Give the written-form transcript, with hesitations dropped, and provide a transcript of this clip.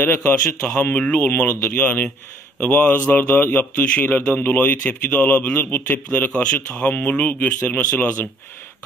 Karşı tahammüllü olmalıdır. Yani bazıları da yaptığı şeylerden dolayı tepki de alabilir. Bu tepkilere karşı tahammülü göstermesi lazım.